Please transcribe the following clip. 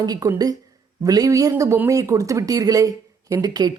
வாங்கிக் கொண்டு விலை உயர்ந்த பொம்மையை கொடுத்து விட்டீர்களே என்று.